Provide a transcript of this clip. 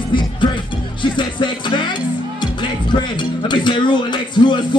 She said sex next, legs spread. I me say Rolex, Rose.